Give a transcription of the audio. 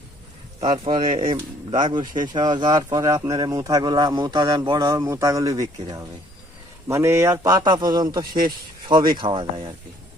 তারপরে এই ডাগুর শেষ হওয়া যাওয়ার পরে আপনার এই মুথাগুলা, মুথা যখন বড় হবে মুথাগুলি বিক্রি হবে। মানে এই আর পাতা পর্যন্ত শেষ সবই খাওয়া যায় আর কি।